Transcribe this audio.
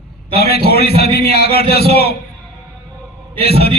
તમે થોડી સદીની આગળ જશો, એ સદી.